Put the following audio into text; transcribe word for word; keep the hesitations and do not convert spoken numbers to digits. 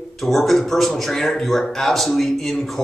To work with a personal trainer, you are absolutely in.